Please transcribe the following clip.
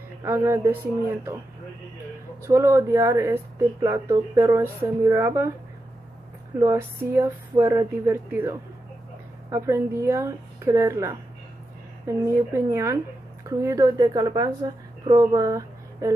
Agradecimiento. Suelo odiar este plato, pero se miraba lo hacía fuera divertido. Aprendí a quererla. En mi opinión, crujido de calabaza prueba el.